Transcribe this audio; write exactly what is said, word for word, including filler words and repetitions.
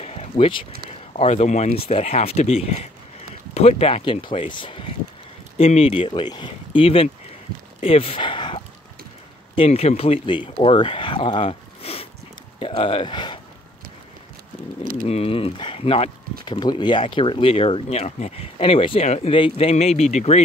Which are the ones that have to be put back in place immediately, even if incompletely or uh, uh, not completely accurately, or, you know, anyways, you know, they, they may be degraded.